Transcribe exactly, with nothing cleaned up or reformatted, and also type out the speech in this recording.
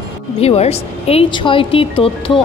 Viewers, এই ছয়টি তথ্য।